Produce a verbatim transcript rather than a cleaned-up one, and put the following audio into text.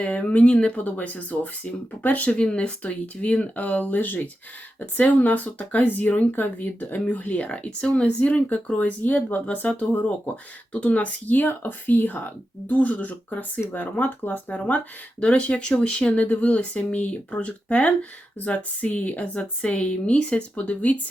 Мені не подобається зовсім. По-перше, він не стоїть, він е, лежить. Це у нас от така зіронька від Мюглера. І це у нас зіронька Круазьє двадцятого року. Тут у нас є фіга. Дуже-дуже красивий аромат, класний аромат. До речі, якщо ви ще не дивилися мій Project Pan за, ці, за цей місяць, подивіться.